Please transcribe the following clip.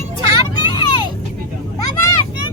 ছাড়বে বাবা।